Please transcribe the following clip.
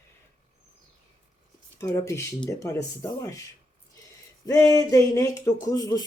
Para peşinde, parası da var. Ve değnek dokuzlusu.